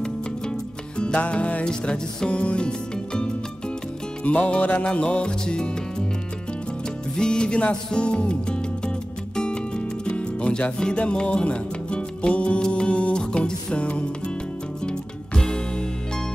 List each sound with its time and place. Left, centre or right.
0.0 s music: left
1.1 s music: left
4.2 s music: left
5.1 s music: left
7.2 s music: left
14.9 s music: centre